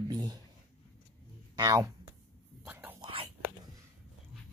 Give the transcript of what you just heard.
B. Ow. Fucking why?